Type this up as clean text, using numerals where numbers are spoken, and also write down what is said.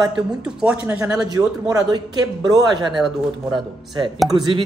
Bateu muito forte na janela de outro morador e quebrou a janela do outro morador, sério. Inclusive,